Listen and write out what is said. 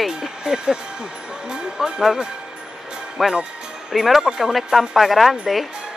No sé. Bueno, primero porque es una estampa grande.